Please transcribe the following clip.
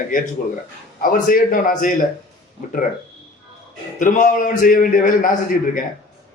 ஏற்றுக்கொள்கிறேன். அவர் செய்யட்டும், நான் செய்யல, விட்டுறேன். திருமாவளவன் செய்ய வேண்டிய வேலை நான் செஞ்சுக்கிட்டு இருக்கேன்.